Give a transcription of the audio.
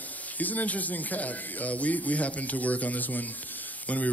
He's an interesting cat. We happened to work on this one when we